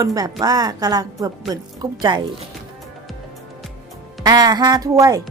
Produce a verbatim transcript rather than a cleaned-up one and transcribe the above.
แบบว่ากำลังแบบเหมือนกลุ้มใจ อ่าห้าถ้วย